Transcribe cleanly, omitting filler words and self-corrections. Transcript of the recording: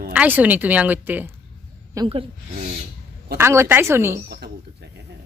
আইসো নি তুমি আঙ্গইতে? আঙ্গইতে আইসো নি? কথা বলতে চাই, হ্যাঁ।